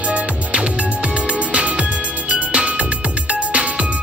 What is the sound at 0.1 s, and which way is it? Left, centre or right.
Music, right.